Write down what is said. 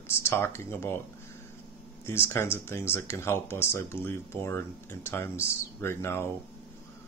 It's talking about these kinds of things that can help us, I believe, more in times right now.